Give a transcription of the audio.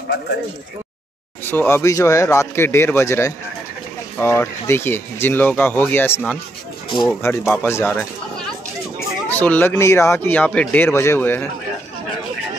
सो अभी जो है रात के 1:30 बज रहे हैं और देखिए जिन लोगों का हो गया स्नान वो घर वापस जा रहे हैं। सो लग नहीं रहा कि यहाँ पे 1:30 बजे हुए हैं।